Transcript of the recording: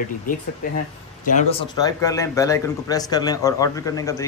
देख सकते हैं। चैनल को सब्सक्राइब कर लें, बेल आइकन को प्रेस कर लें और ऑर्डर करने का।